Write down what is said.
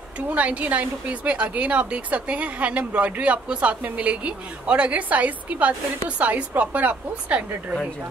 299 rupees में again आप देख सकते हैं हैंड एम्ब्रॉयडरी आपको साथ में मिलेगी। और अगर साइज की बात करें तो साइज प्रॉपर आपको स्टैंडर्ड रहेगा।